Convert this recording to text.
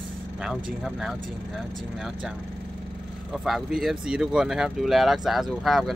หนาวจริงครับหนาวจริงหนาวจริงหนาวจัง ก็ฝากพี่ FC ทุกคนนะครับ ดูแลรักษาสุขภาพกัน